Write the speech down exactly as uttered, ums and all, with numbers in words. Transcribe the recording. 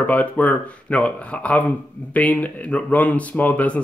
About where, you know, having been run small business.